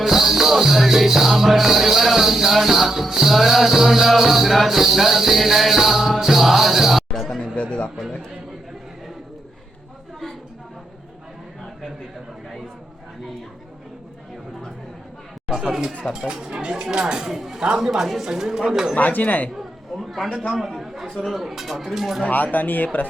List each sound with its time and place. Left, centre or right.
0.0 s music: centre
7.1 s chatter: centre
7.3 s a sound: left
15.4 s speech: centre
18.9 s speech: left
19.5 s a sound: centre
20.6 s a man's voice: centre
22.5 s speech: left